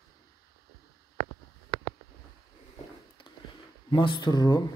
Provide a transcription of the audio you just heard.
Master room.